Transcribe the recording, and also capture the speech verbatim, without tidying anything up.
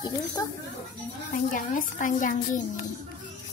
Jadi tuh panjangnya sepanjang gini.